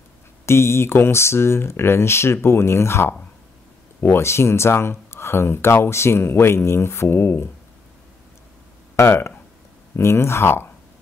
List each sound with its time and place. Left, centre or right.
0.5 s speech: left
8.9 s speech: left